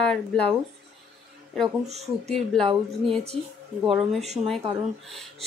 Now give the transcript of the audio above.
আর blouse, এরকম সুতির blouse নিয়েছি গরমের সময়, কারণ।